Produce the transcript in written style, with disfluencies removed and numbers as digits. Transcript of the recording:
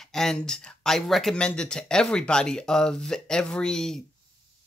And I recommend it to everybody of every